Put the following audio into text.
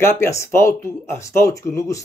Cap asfáltico no